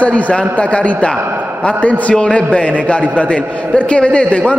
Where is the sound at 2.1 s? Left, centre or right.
Left.